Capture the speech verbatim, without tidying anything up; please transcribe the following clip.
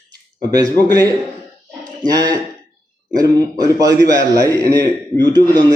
ഫേസ്ബുക്കിൽ ഞാൻ ഒരു ഒരു പകുതി വൈറലായി. ഇനി യൂട്യൂബിലൊന്ന്.